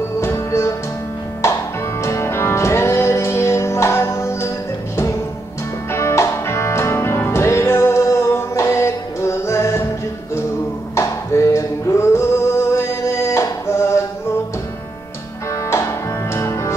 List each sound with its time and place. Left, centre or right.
0.2 s music: left
5.9 s music: left
11.0 s music: left
16.3 s music: left